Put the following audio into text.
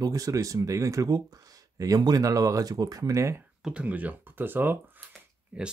녹이 슬어 있습니다. 이건 결국 염분이 날라와 가지고 표면에 붙은 거죠. 붙어서.